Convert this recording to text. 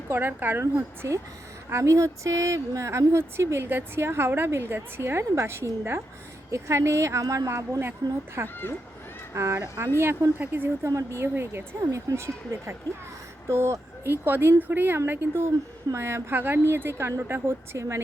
করার কারণ হচ্ছে আমি হচ্ছি বেলগাছিয়া, হাওড়া বেলগাছিয়ার বাসিন্দা। এখানে আমার মা বোন এখনও থাকে, আর আমি এখন থাকি, যেহেতু আমার বিয়ে হয়ে গেছে, আমি এখন শিবপুরে থাকি। তো এই কদিন ধরেই আমরা কিন্তু ভাগাড় নিয়ে যে কাণ্ডটা হচ্ছে, মানে।